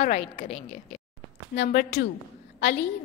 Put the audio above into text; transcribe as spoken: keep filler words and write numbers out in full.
Right करेंगे। Number two, Ali.